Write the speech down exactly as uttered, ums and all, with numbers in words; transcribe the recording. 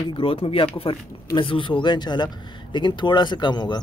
की ग्रोथ में भी आपको फ़र्क महसूस होगा इंशाल्लाह, लेकिन थोड़ा सा कम होगा।